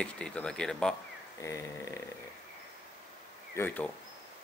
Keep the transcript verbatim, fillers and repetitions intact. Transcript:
来ていただければ、えー、良いと。